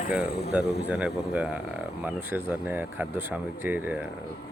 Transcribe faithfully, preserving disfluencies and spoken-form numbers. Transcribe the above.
উদ্ধার অভিযান এবং মানুষের জন্য খাদ্য সামগ্রীর।